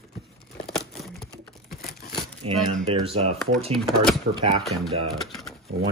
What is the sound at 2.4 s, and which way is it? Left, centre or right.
Speech, right.